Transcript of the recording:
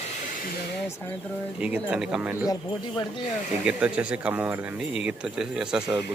ఈ గిత్త అండి కమాండ్. ఈ గిత్త వచ్చేసి ఖమ్మం వారిదండి. ఈ గిత్త వచ్చేసి ఎస్ఎస్ఆర్.